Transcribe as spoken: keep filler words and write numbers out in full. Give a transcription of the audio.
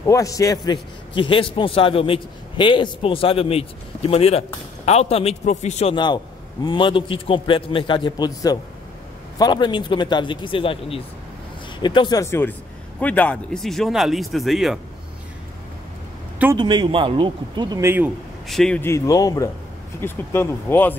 Ou a Schaeffler, que responsavelmente, responsavelmente, de maneira altamente profissional, manda um kit completo no mercado de reposição? Fala pra mim nos comentários o que vocês acham disso. Então, senhoras e senhores, cuidado, esses jornalistas aí, ó, tudo meio maluco, tudo meio cheio de lombra, fica escutando vozes.